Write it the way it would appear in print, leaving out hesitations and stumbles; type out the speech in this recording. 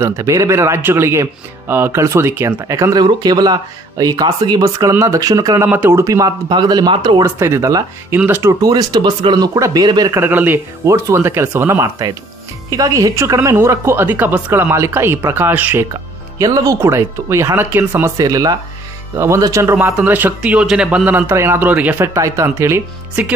ಬೇರೆ ಬೇರೆ ರಾಜ್ಯಗಳಿಗೆ ಕಳಿಸೋದಿಕ್ಕೆ ಅಂತ. ಯಾಕಂದರೆ ಇವರು ಕೇವಲ ಈ ಖಾಸಗಿ ಬಸ್ಗಳನ್ನು ದಕ್ಷಿಣ ಕನ್ನಡ ಮತ್ತು ಉಡುಪಿ ಭಾಗದಲ್ಲಿ ಮಾತ್ರ ಓಡಿಸ್ತಾ ಇದ್ದಿದ್ದಲ್ಲ, ಇನ್ನೊಂದಷ್ಟು ಟೂರಿಸ್ಟ್ ಬಸ್ಗಳನ್ನು ಕೂಡ ಬೇರೆ ಬೇರೆ ಕಡೆಗಳಲ್ಲಿ ಓಡಿಸುವಂಥ ಕೆಲಸವನ್ನು ಮಾಡ್ತಾ ಇದ್ರು. ಹೀಗಾಗಿ ಹೆಚ್ಚು ಕಡಿಮೆ 100ಕ್ಕೂ ಅಧಿಕ ಬಸ್ಗಳ ಮಾಲೀಕ ಈ ಪ್ರಕಾಶ್ ಶೇಖ. ಎಲ್ಲವೂ ಕೂಡ ಇತ್ತು. ಈ ಹಣಕ್ಕೇನು ಸಮಸ್ಯೆ ಇರಲಿಲ್ಲ. ಒಂದಷ್ಟು ಜನರು ಮಾತಂದರೆ ಶಕ್ತಿ ಯೋಜನೆ ಬಂದ ನಂತರ ಏನಾದರೂ ಅವ್ರಿಗೆ ಎಫೆಕ್ಟ್ ಆಯ್ತಾ ಅಂತೇಳಿ ಸಿಕ್ಕಿ.